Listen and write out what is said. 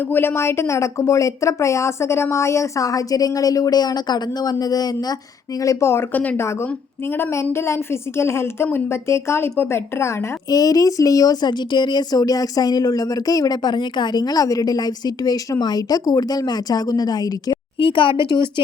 അനുകൂലമായിട്ട് നടക്കുമ്പോൾ എത്ര പ്രയാസകരമായ സാഹചര്യങ്ങളിലൂടെയാണ് കടന്നു വന്നത് എന്ന് നിങ്ങളിപ്പോൾ ഓർക്കുന്നുണ്ടാകും. നിങ്ങളുടെ mental and physical health മുൻപത്തേക്കാൾ ഇപ്പോൾ ബെറ്റർ ആണ്. Aries, Leo, Sagittarius zodiac സൈനിലുള്ളവർക്ക് ഇവിടെ പറഞ്ഞ കാര്യങ്ങൾ അവരുടെ ലൈഫ് സിറ്റുവേഷനുമായിട്ട് കൂടുതൽ മാച്ച് ആകുന്നതായിരിക്കും. ഈ കാർഡ് ചൂസ്.